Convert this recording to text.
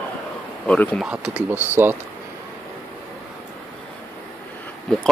أوريكم محطة الباصات.